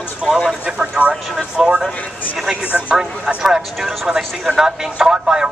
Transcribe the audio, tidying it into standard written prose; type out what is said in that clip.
Flow in a different direction in Florida? Do you think you can attract students when they see they're not being taught by a